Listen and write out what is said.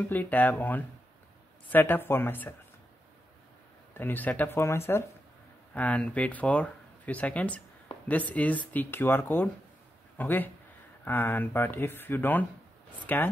Simply tap on set up for myself. Then you set up for myself and wait for a few seconds. This is the QR code, okay, and but if you don't scan,